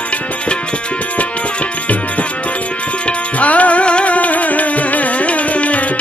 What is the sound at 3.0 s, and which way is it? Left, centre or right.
Music, left.